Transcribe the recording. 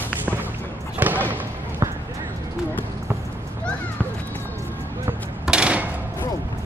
Bro.